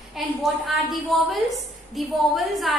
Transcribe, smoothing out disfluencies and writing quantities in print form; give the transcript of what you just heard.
And what are the vowels? The vowels are